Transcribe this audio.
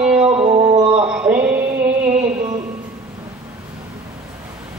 الرحيم.